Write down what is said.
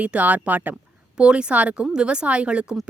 ஆர்ப்பாட்டம். போலீசாருக்கும் விவசாயிகளுக்கும்.